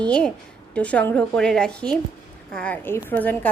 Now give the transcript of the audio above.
নিয়ে একটু সংগ্রহ করে রাখি। আর এই ফ্রোজেন।